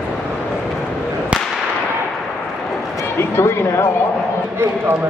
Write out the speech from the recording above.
Heat 3 now on 8 on the